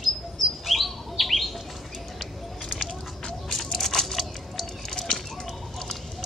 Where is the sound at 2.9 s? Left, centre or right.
Left.